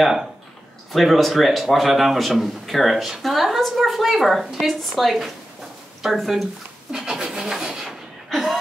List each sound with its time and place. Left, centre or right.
0.0 s speech: centre
0.9 s a man's voice: centre
6.9 s speech: centre